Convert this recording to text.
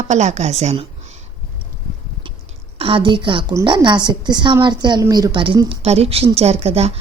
కాపలా కాశాను. అది కాకుండా నా శక్తి సామర్థ్యాలు మీరు పరీక్షించారు కదా.